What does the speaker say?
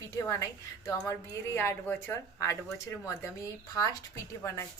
পিঠে বানাই। তো আমার বিয়ের এই 8 বছর, 8 বছরের মধ্যে আমি এই ফার্স্ট পিঠে বানাচ্ছি।